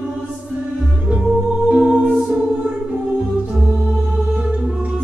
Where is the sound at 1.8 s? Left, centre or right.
Right.